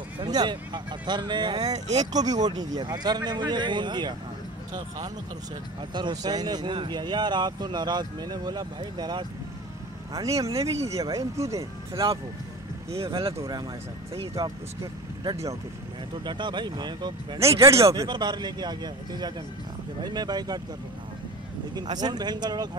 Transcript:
समझा? अथर ने एक को भी वोट नहीं दिया। अथर ने मुझे फोन किया, खान अतहर हुसैन ने फोन किया, यार आप तो नाराज। मैंने बोला भाई नाराज। हाँ नहीं, हमने भी नहीं दिया भाई, हम क्यों दें, खिलाफ हो, ये गलत हो रहा है हमारे साथ, सही है, तो आप उसके डट जाओ फिर। मैं तो डटा भाई, मैं तो नहीं डट जाओ फिर। पेपर बाहर लेके आ गया एहतजाजन कि भाई मैं बाइकाट कर रहा हूँ, लेकिन कौन बहन का लड़ा।